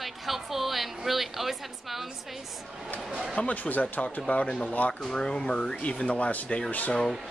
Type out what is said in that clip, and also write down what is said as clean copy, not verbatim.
Helpful and really always had a smile on his face. How much was that talked about in the locker room or even the last day or so?